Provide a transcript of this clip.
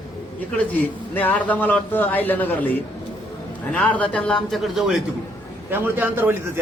इकडेच ये नाही, अर्धा मला वाटतं अहिल्यानगरला ये आणि अर्धा त्यांना आमच्याकडे जवळ आहे तिकडून, त्यामुळे ते अंतरवालीतच.